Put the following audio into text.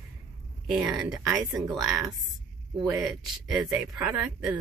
And isinglass, which is a product that